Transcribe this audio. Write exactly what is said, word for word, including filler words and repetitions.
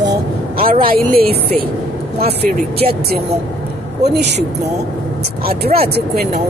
Ará Ilé Ifẹ̀ wọ́n á fi reject wọn. Ó ní ṣùgbọ́n àdúrà tí Queen Naomi.